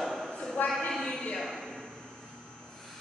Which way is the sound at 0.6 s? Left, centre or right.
Left.